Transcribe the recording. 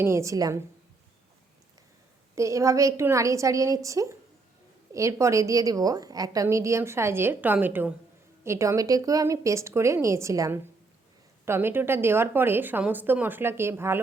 নিয়েছিলাম। তো এভাবে একটু নাড়িয়ে চাড়িয়ে নিচ্ছি। এরপরে দিয়ে দেব একটা মিডিয়াম সাইজের টমেটো। এই টমেটোকেও আমি পেস্ট করে নিয়েছিলাম। টমেটোটা দেওয়ার পরে সমস্ত মশলাকে ভালো।